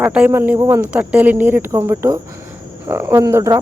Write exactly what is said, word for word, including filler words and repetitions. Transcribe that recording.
ಆ ಟೈಮಲ್ಲಿ ನೀವು ಒಂದು ತಟ್ಟೆಯಲ್ಲಿ ನೀರು ಇಟ್ಕೊಂಡ್ಬಿಟ್ಟು ಒಂದು ಡ್ರಾಪ್.